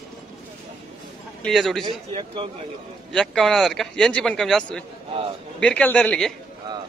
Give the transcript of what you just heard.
या जोडीची 51,000 का? यांची पण कमी जास्त होईल. बिरक्याला धरले की?